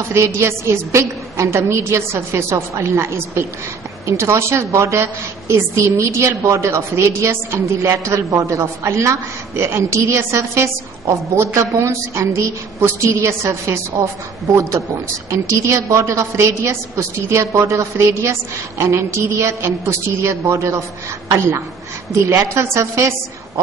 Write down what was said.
Radius is big and the medial surface of ulna is big. Interosseous border is the medial border of radius and the lateral border of ulna, the anterior surface of both the bones and the posterior surface of both the bones. Anterior border of radius, posterior border of radius, and anterior and posterior border of ulna. The lateral surface